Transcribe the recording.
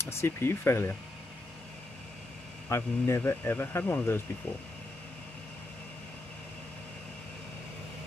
A CPU failure. I've never ever had one of those before.